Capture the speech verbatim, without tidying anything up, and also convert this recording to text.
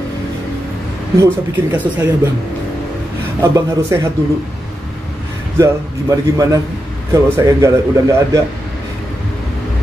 Nggak usah pikirin kasus saya, Bang. Abang harus sehat dulu. Zal, gimana-gimana kalau saya nggak udah nggak ada.